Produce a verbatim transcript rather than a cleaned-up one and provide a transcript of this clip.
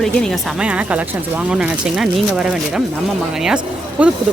நீங்கள் செமையான கலெக்ஷன்ஸ் வாங்கணும்னு நினச்சிங்கன்னா நீங்கள் வர வேண்டிய இடம் நம்ம மகன்யாஸ். புது புது.